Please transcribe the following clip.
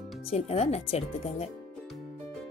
சின்னதாக நச்சு எடுத்துக்கோங்க.